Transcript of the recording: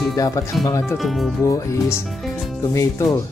Dapat ang mga to tumubo is tomato.